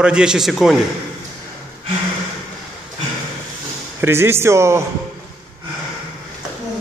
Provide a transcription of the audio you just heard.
10 secunde. Rezisti, o.